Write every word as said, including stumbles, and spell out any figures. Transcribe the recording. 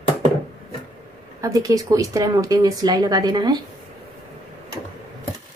अब देखिए इसको इस तरह मोड़ते हुए सिलाई लगा देना है।